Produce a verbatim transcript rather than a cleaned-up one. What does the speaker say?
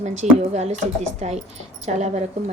మంచి యోగాలు సిద్ధిస్తాయి. చాలా వరకు.